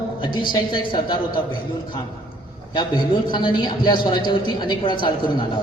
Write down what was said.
आदिलशाहीचा एक सरदार होता बेहलोल खान. या बेहलोल खानाने आपल्या स्वराज्यावरती अनेक वेळा चाल करून आला.